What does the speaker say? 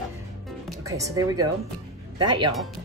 Okay, so there we go. That, y'all,